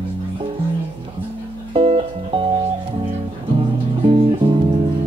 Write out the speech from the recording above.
(no speech)